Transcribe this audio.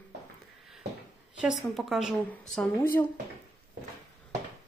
Сейчас вам покажу санузел.